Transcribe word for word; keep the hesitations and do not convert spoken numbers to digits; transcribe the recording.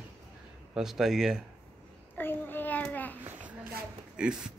First आई है। इस।